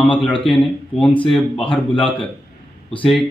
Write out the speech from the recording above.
नामक लड़के ने फोन से बाहर बुलाकर उसे।